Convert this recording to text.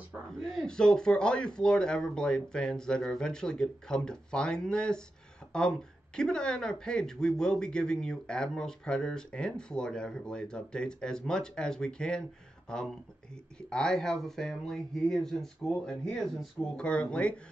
Yeah. So for all you Florida Everblade fans that are eventually going to come to find this, keep an eye on our page. We will be giving you Admirals, Predators, and Florida Everblades updates as much as we can. I have a family. He is in school, and he is in school currently.